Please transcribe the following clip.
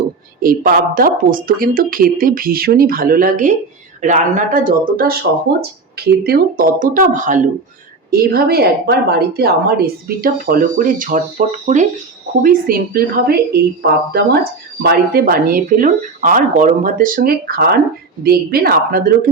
এই পাবদা পোস্ত কিন্তু খেতে ভীষণই ভালো লাগে। রান্নাটা যতটা সহজ খেতেও ততটা ভালো। এইভাবে একবার বাড়িতে আমার রেসিপিটা ফলো করে ঝটপট করে খুবই সিম্পলভাবে এই পাবদা মাছ বাড়িতে বানিয়ে ফেলুন আর গরম ভাতের সঙ্গে খান, দেখবেন আপনাদেরও।